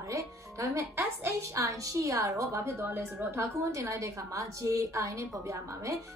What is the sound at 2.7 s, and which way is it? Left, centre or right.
Speech, right.